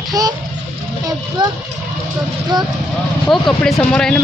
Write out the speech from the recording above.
हो, कपडे समोर आहे ना.